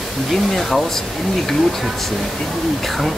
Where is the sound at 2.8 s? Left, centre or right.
Centre.